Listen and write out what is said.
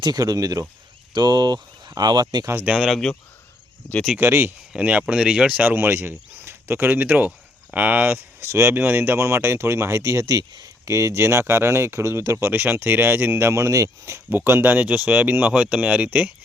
ખેડૂત મિત્રો, તો આ વાતની ખાસ ધ્યાન રાખજો, જેથી કરી અને આપણને રિઝલ્ટ સારું મળી શકે. તો ખેડૂત મિત્રો, આ સોયાબીનમાં નિંદામણ માટેની થોડી માહિતી હતી કે જેના કારણે ખેડૂત મિત્રો પરેશાન થઈ રહ્યા છે. નિંદામણને બોકંદાને જો સોયાબીનમાં હોય, તમે આ રીતે.